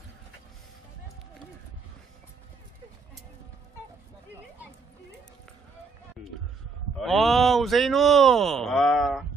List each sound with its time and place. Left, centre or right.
7.0 s speech: centre